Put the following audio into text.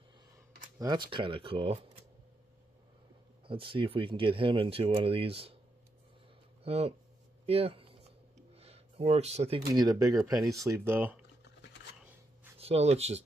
That's kind of cool. Let's see if we can get him into one of these. Oh, yeah. It works. I think we need a bigger penny sleeve, though. So let's just